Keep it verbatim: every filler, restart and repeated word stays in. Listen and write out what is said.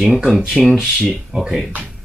更清晰。OK。